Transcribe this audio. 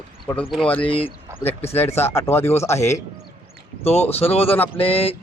पंढरपूर वारी प्रॅक्टिस राईडचा आठवा दिवस आहे. तो सर्वजण आपले.